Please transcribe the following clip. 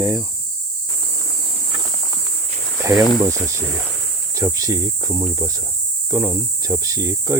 대형버섯이에요. 접시 그물버섯 또는 접시.